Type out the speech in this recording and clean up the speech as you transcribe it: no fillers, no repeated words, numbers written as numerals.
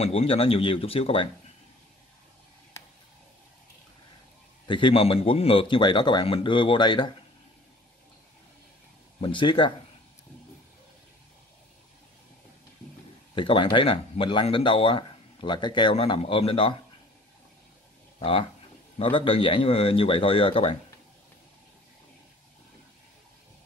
Mình quấn cho nó nhiều nhiều chút xíu các bạn. Thì khi mà mình quấn ngược như vậy đó các bạn, mình đưa vô đây đó, mình siết á, thì các bạn thấy nè, mình lăn đến đâu á là cái keo nó nằm ôm đến đó. Đó, nó rất đơn giản như vậy thôi các bạn.